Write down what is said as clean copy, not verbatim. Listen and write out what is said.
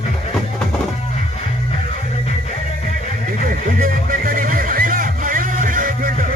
DJ, एक minute, DJ. महिला, महिला. एक मिनिट.